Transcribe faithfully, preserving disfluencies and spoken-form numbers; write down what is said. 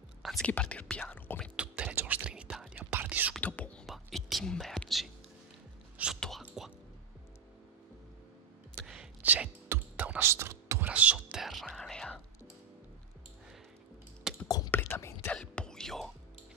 Anziché partire piano, come tutte le giostre in Italia, parti subito bomba e ti immergi sotto acqua. C'è tutta una struttura sotterranea completamente al buio.